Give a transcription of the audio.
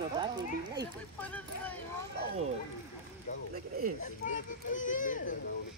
I can't do nothing. Lord. Look at this.